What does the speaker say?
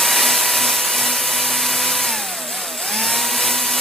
(no speech)